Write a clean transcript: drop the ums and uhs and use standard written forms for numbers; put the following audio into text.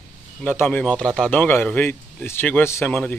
Ainda tá meio maltratadão, galera. Veio, chegou essa semana de